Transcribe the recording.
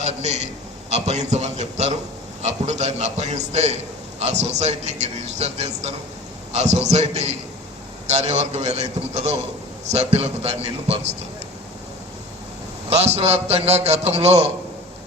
దాన్ని అప్పగించమని చెప్తారు. అప్పుడు దాన్ని అప్పగిస్తే ఆ సొసైటీకి రిజిస్టర్ చేస్తారు. ఆ సొసైటీ కార్యవర్గం ఏదైతే ఉంటుందో సభ్యులకు దాన్ని ఇల్లు పంచుతారు. రాష్ట్ర వ్యాప్తంగా గతంలో